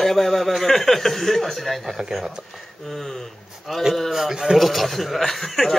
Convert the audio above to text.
やばいやばいやばいやばい。あ、関係なかった。うん。あらららら。戻った。